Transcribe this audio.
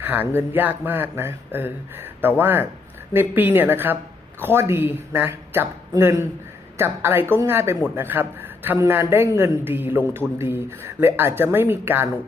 หาเงินยากมากนะ แต่ว่าในปีเนี่ยนะครับ ข้อดีนะจับเงินจับอะไรก็ง่ายไปหมดนะครับทำงานได้เงินดีลงทุนดี เลยอาจจะไม่มีการ